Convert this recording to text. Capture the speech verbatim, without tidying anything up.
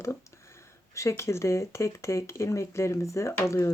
Bu şekilde tek tek ilmeklerimizi alıyoruz.